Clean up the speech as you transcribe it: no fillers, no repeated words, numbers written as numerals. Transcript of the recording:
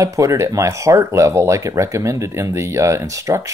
I put it at my heart level like it recommended in the instructions.